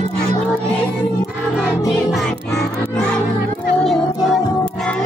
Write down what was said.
Tulis. Namun.